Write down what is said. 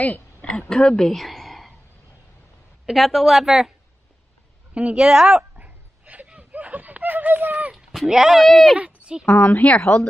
It could be. I got the lever. Can you get it out? Yay! Here, hold.